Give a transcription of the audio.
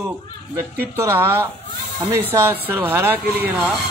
व्यक्तित्व रहा हमेशा सर्वहारा के लिए रहा।